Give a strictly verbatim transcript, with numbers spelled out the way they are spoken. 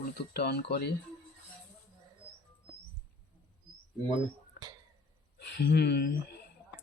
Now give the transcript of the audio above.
ব্লুটুথটা on করি। মনে হুম।